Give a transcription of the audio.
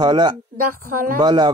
Dakhala.